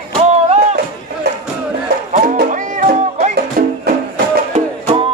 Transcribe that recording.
そろ。